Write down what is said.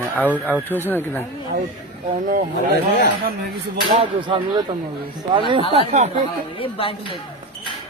Out হয়েছে নাকি না?